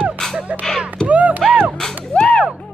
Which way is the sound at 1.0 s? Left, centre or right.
Right.